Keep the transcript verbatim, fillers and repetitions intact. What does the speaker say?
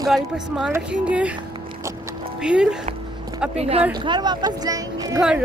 गाड़ी पर सामान रखेंगे, फिर अपने घर घर वापस जाएंगे। घर।